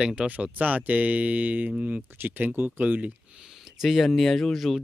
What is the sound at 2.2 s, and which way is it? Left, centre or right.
Speech, right.